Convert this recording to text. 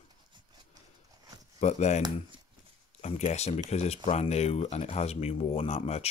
But then I'm guessing because it's brand new and it hasn't been worn that much,